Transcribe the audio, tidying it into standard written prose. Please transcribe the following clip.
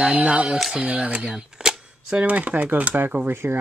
I'm not listening to that again. So anyway, that goes back over here.